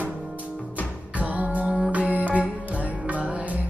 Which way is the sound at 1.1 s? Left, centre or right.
Right.